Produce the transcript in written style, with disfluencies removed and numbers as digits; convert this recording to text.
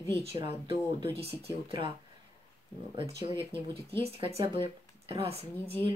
Вечера до 10 утра, ну, этот человек не будет есть, хотя бы раз в неделю.